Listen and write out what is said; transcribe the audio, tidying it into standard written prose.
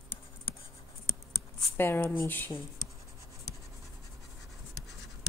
Paramecium.